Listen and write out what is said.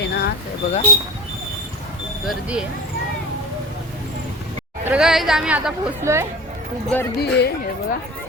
ना, हे बघा, खूप गर्दी आहे. तर गाईज, आम्ही आता पोहोचलोय. खूप गर्दी आहे, हे बघा.